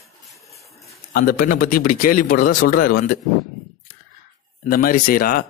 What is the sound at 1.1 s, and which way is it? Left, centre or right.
Speech, left.